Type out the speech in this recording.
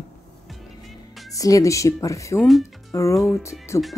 Следующий парфюм Road to